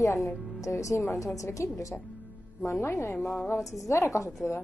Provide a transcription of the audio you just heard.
Nüüd siin ma olen saanud selle kindluse. Ma olen naine ja ma kavatsen seda ära kasutada.